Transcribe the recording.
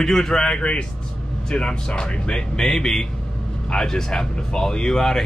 We do a drag race. Dude, I'm sorry. Maybe I just happen to follow you out of